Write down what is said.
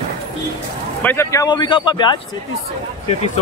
भाई साहब क्या भाव बिका आपका प्याज? 3700।